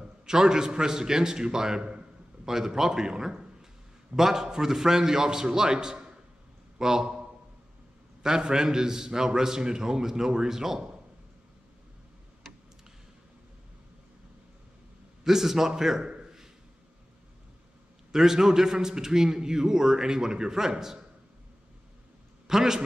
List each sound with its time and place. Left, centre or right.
0.0 s a man's voice: centre
2.4 s a man's voice: centre
15.2 s a man's voice: centre
18.1 s a man's voice: centre
22.5 s a man's voice: centre